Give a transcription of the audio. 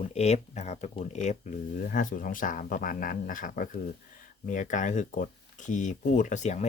F นะครับตระกูล F หรือ 5023 ประมาณนั้นนะครับ ก็คือมีอาการก็คือกดคีย์พูดแล้วเสียงไม่